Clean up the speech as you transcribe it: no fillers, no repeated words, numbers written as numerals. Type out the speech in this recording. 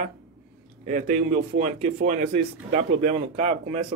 Tem o meu fone, porque fone às vezes dá problema no cabo, começa.